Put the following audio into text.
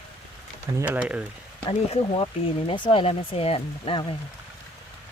อันนี้อะไรเอ่ย อันนี้คือหัวปีนี่แม่ซอยแล้วแม่แซ่อันหน้าไว้